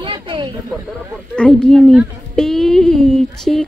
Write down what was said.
Ahí viene Peche.